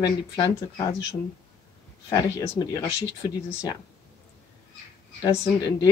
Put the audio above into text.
Wenn die Pflanze quasi schon fertig ist mit ihrer Schicht für dieses Jahr. Das sind in dem